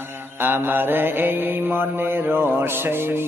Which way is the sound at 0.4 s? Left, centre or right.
Right.